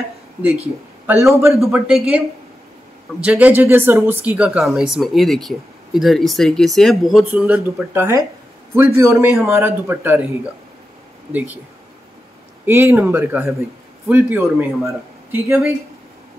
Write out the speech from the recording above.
देखिए पल्लों पर दुपट्टे के जगह जगह स्वारोवस्की का काम है इसमें। ये देखिए इधर इस तरीके से है, बहुत सुंदर दुपट्टा है, फुल प्योर में हमारा दुपट्टा रहेगा। देखिए एक नंबर का है भाई, फुल प्योर में हमारा, ठीक है भाई।